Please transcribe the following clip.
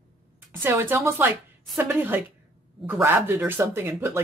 So it's almost like somebody like grabbed it or something and put like